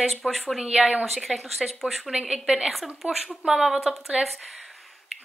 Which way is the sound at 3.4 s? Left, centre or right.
Centre.